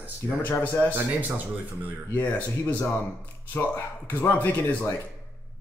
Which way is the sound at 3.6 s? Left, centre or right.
Left.